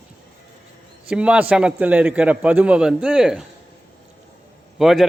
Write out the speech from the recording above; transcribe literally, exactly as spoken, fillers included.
சிம்மாசனத்தில் இருக்கிற பதுமை வந்து போஜ.